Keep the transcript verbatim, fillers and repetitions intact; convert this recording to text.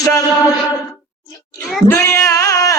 দুনিয়া।